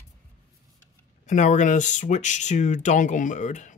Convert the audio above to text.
And now we're going to switch to dongle mode.